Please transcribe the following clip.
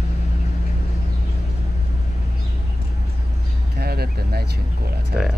他要在等那一群过来才。对啊。